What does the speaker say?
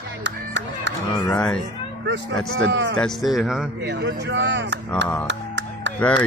All right. That's it, huh? Good job. Very.